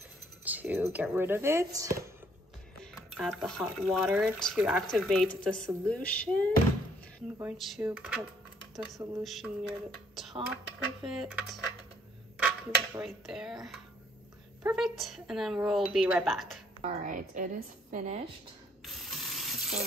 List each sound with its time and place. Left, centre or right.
0.5 s a sound: centre
0.9 s speech: centre
2.8 s speech: centre
7.3 s speech: centre
16.8 s speech: right
18.9 s water tap: centre